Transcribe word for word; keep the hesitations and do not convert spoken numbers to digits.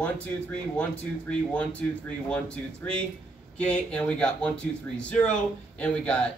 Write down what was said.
One, two, three, one, two, three, one, two, three, one, two, three. Okay, and we got one, two, three, zero, and we got